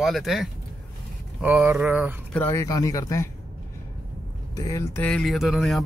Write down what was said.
लेते हैं और फिर आगे कहानी करते हैं। तेल ये तो उन्होंने यहाँ।